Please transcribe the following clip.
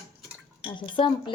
अशा संपल्या.